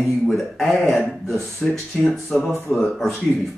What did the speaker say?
You would add the 6/10 of a foot, or excuse me,